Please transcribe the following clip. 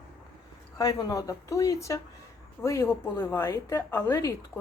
Хай воно адаптується, ви його поливаєте, але рідко.